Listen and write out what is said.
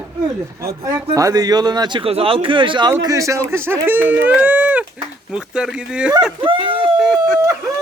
Öyle. Ayaklarını Hadi yolun açık olsun. Alkış, alkış, alkış. Muhtar gidiyor.